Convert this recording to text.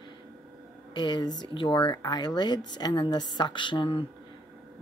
Is your eyelids, and then the suction.